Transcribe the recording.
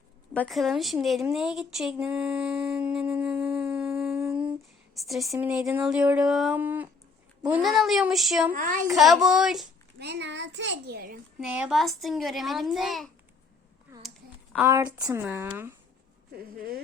Bakalım şimdi elim neye gidecek? Stresimi neyden alıyorum? Bundan alıyormuşum. Hayır. Kabul. Ben altı ediyorum. Neye bastın göremedim de. Altı. Artı mı?